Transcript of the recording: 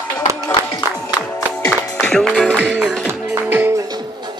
永远。